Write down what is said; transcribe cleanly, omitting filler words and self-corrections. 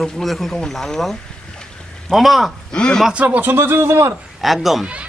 চোখগুলো দেখুন কেমন লাল লাল। মামা, এই মাছটা পছন্দ হয়েছে তো তোমার? একদম।